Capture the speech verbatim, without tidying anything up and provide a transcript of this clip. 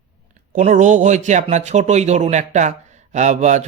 কোনো রোগ হয়েছে আপনার, ছোটোই ধরুন একটা বা।